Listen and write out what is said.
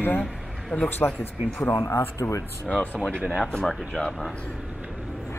That? It looks like it's been put on afterwards. Oh, someone did an aftermarket job, huh?